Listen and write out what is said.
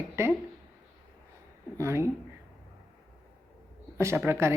आणि अशा प्रकारे.